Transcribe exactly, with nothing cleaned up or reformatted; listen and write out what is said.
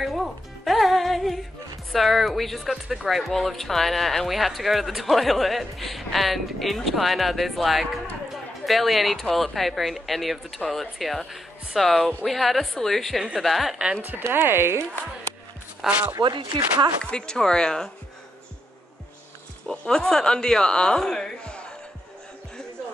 Wall. Bye! So we just got to the Great Wall of China and we had to go to the toilet, and in China there's like barely any toilet paper in any of the toilets here. So we had a solution for that, and today, uh, what did you pack, Victoria? What's that under your arm?